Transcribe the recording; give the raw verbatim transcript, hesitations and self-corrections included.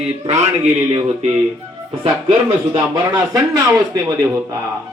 प्राण गेलेले होते, तसा कर्ण सुद्धा मरणासन्न अवस्थेमध्ये होता.